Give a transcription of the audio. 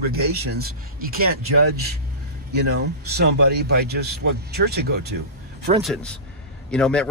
Congregations. You can't judge, you know, somebody by just what church they go to. For instance, you know, Mitt.